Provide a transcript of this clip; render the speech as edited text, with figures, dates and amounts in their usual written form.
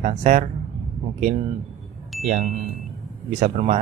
Share mungkin yang bisa.